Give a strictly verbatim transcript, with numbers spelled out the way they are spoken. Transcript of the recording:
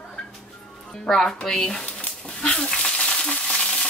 Broccoli.